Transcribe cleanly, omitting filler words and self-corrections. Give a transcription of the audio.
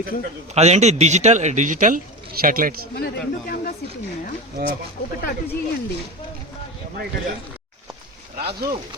అదేంటి digital satellites. మన రెండు కెమెరాస్ ఇటు ఉన్నాయా? ఒకటి అటు చేయండి. రాజు.